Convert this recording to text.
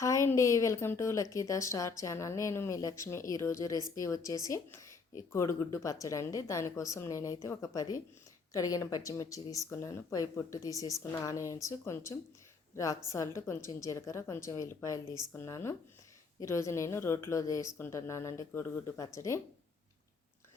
Hi అండి, welcome to Lucky the Star channel. నేను మీ లక్ష్మి. ఈరోజు రెసిపీ వచ్చేసి కోడిగుడ్డు పచ్చడి అండి. దానికోసం నేనైతే ఒక 10 కడిగిన పచ్చిమిర్చి తీసుకున్నాను. పై పొట్టు తీసేసుకున్న ఆనియన్స్, కొంచెం రాక్ సాల్ట్, కొంచెం జీలకర్ర, కొంచెం వెల్లిపాయలు తీసుకున్నాను. ఈరోజు నేను రోట్లో చేసుకుంటున్నానండి కోడిగుడ్డు పచ్చడి.